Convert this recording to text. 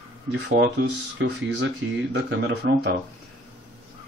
De fotos que eu fiz aqui da câmera frontal.